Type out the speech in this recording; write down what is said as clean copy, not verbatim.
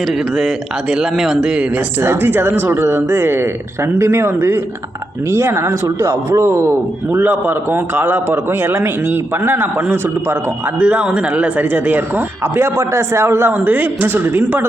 இருக்கிறது அது எல்லாமே வந்து வேஸ்ட்டு. சதி ஜதன்னு சொல்கிறது வந்து ரெண்டுமே வந்து நீயே நானுன்னு சொல்லிட்டு அவ்வளோ முள்ளாக பறக்கும், காலாக பறக்கும், எல்லாமே நீ பண்ண நான் பண்ணுன்னு சொல்லிட்டு பறக்கும். அதுதான் வந்து நல்ல சரிஜதையாக இருக்கும். அப்படியாப்பட்ட சேவல் தான் வந்து என்ன சொல்கிறது வின் பண்ணுறது.